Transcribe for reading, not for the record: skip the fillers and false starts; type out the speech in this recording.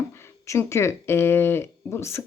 Çünkü bu sık